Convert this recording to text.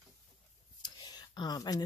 And